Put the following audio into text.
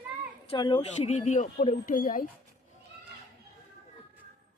চলো সিঁড়ি দিয়ে ওপরে উঠে যাই।